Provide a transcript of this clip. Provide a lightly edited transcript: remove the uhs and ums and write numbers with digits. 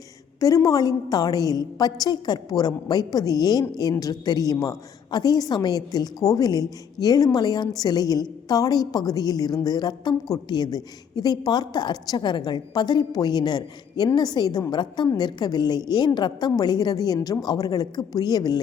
பெருமாளின் தாடையில் பச்சை கற்பூரம் வைப்பது ஏன் என்று தெரியுமா? அதே சமயத்தில் கோவிலில் ஏழுமலையான் சிலையில் தாடை பகுதியில் இருந்து ரத்தம் கொட்டியது. இதை பார்த்த அர்ச்சகர்கள் பதறிப்போயினர். என்ன செய்தும் ரத்தம் நிற்கவில்லை. ஏன் ரத்தம் வழிகிறது என்றும் அவர்களுக்கு புரியவில்லை.